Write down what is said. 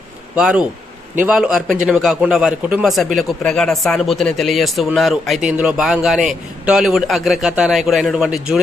వారు నివాళులు అర్పించడమే కాకుండా వారి కుటుంబ సభ్యులకు ప్రగాఢ సానుభూతిని తెలియజేస్తూ ఉన్నారు. అయితే ఇందులో భాగంగానే టాలీవుడ్ అగ్ర కథానాయకుడు అయినటువంటి జూనియర్